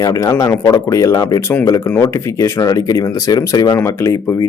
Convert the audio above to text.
அப்படின்னா நாங்கள் போடக்கூடிய எல்லா அப்டேட்ஸும் உங்களுக்கு நோட்டிஃபிகேஷன் அடிக்கடி வந்து சேரும். சரி வாங்க மக்களை, இப்போ.